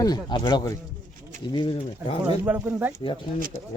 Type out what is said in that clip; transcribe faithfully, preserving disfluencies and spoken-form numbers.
આ ભેળો કરી. એ બી. થોડો અજવાળું કરીને ભાઈ.